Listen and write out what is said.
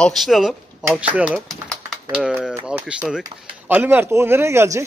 Alkışlayalım. Alkışlayalım. Evet, alkışladık. Ali Mert, o nereye gelecek?